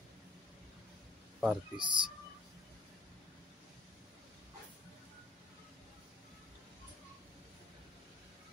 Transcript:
Per piece.